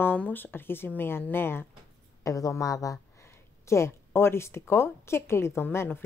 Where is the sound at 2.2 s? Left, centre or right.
Left.